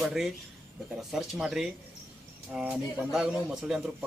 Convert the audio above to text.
ಬರ್ರಿ, ಬೇಕಾದ್ರೆ ಸರ್ಚ್ ಮಾಡಿರಿ. ನೀವು ಬಂದಾಗನು ಮೊಸಳೆ ಅಂತ.